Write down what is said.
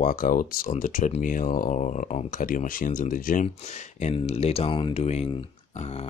Workouts on the treadmill or on cardio machines in the gym, and later on doing